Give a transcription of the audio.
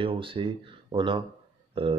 Aussi, on a.